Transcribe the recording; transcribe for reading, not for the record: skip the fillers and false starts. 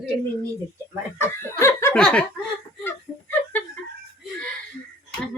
Ini.